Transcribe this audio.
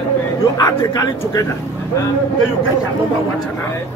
You add the garlic together, then you get your normal water now.